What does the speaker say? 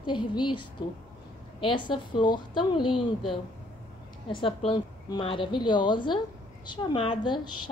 Ter visto essa flor tão linda, essa planta maravilhosa chamada.